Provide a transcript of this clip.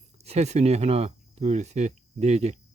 새순이 하나, 둘, 셋, 네 개.